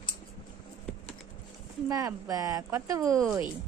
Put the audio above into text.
বাবা কত বই।